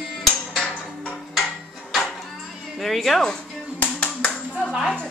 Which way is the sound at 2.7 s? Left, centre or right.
Centre.